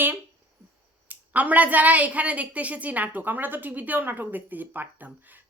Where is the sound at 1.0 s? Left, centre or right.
Right.